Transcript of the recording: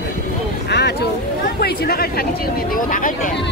아, 저 폭포에 지나갈 때 찍으면 요 나갈 때.